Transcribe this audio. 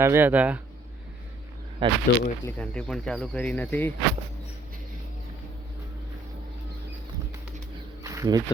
આવ્યા હતા. આજ તો એટલી ઘંટી પણ ચાલુ કરી નથી. મિત્રો.